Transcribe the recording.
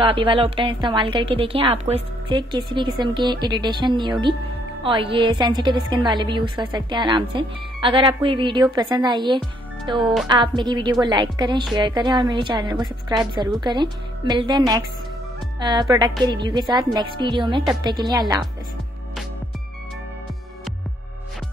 तो आप ये वाला उबटन इस्तेमाल करके देखें, आपको इससे किसी भी किस्म की इरिटेशन नहीं होगी और ये सेंसिटिव स्किन वाले भी यूज़ कर सकते हैं आराम से। अगर आपको ये वीडियो पसंद आई है तो आप मेरी वीडियो को लाइक करें, शेयर करें और मेरे चैनल को सब्सक्राइब ज़रूर करें। मिलते हैं नेक्स्ट प्रोडक्ट के रिव्यू के साथ नेक्स्ट वीडियो में। तब तक के लिए अल्लाह हाफ़िज़।